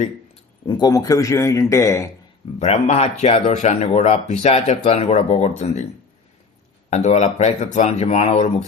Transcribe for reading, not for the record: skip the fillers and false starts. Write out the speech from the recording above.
ఇంకో ముఖ్య విషయం ఏంటంటే బ్రహ్మహత్యా దోషాన్ని కూడా, పిశాచత్వాన్ని కూడా పోగొడుతుంది. అందువల్ల ప్రేతత్వం నుంచి మానవులు ముక్తి.